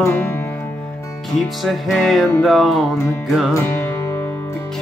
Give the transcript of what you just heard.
Keeps a hand on the gun.